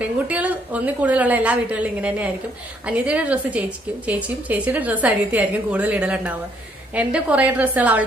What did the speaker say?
പെൺകുട്ടികൾ ഒന്നിൽ കൂടുതലുള്ള എല്ലാ വീട്ടുകളിലും ഇങ്ങനെ തന്നെ ആയിരിക്കും. അനിയത്തിയുടെ ഡ്രസ്സ് ചേച്ചിക്കും, ചേച്ചിയും ചേച്ചിയുടെ ഡ്രസ്സ് അനിയത്തിയായിരിക്കും കൂടുതൽ ഇടലുണ്ടാവുക. എന്റെ കുറെ ഡ്രസ്സുകൾ അവളുടെ.